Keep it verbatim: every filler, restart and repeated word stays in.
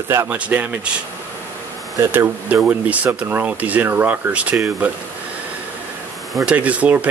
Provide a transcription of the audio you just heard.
With that much damage that there there wouldn't be something wrong with these inner rockers too. But we're gonna take this floor pan.